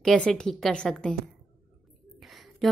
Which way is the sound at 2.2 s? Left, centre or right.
Centre.